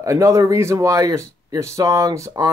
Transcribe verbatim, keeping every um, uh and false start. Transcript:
Another reason why your your songs aren't